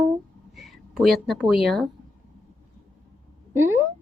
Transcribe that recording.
Puyat na puyat. Hmm?